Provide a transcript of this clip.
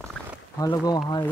हाँ लोगों, वहाँ।